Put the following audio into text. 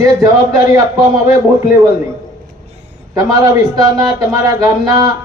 જે જવાબદારી આપવામાં આવે બૂથ લેવલની, તમારા વિસ્તારના, તમારા ગામના.